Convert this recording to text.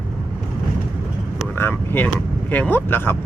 ดูน้ำแห้งแห้งหมดแล้วครับ